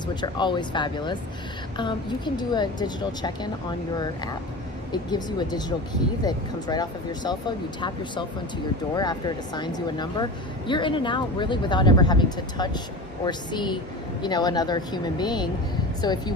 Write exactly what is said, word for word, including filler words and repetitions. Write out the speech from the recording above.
Which are always fabulous. Um, you can do a digital check-in on your app. It gives you a digital key that comes right off of your cell phone. You tap your cell phone to your door after it assigns you a number. You're in and out really without ever having to touch or see, you know, another human being. So if you